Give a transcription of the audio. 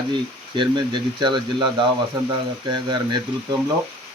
మాజీ చైర్మన్ జగిత్యాల జిల్లా దా వసంత అక్కయ్య గారి నేతృత్వంలో.